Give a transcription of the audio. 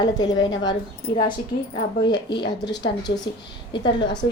చాలా తెలివైన వారు. ఈ రాశికి రాబోయే ఈ అదృష్టాన్ని చూసి ఇతరులు అసూయ.